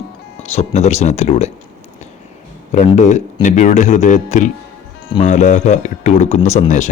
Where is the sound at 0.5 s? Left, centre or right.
Left.